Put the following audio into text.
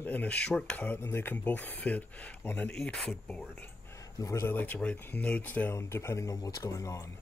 And a shortcut, and they can both fit on an 8-foot board. And of course, I like to write notes down depending on what's going on.